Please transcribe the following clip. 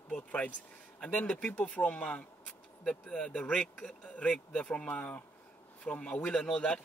Both tribes. And then the people from the Rek, from Aweil and all that.